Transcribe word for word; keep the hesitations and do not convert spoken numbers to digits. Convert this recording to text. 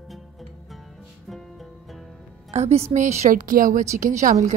अब इसमें श्रेड किया हुआ चिकन शामिल कर।